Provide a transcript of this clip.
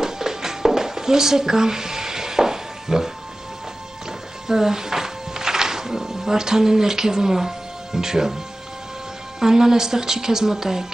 Ես եկա։ Լավ։ Վարդանը ներքևում է։ Ինչի՞ անում։ Աննան այստեղ չի, քեզ մոտ է եկել։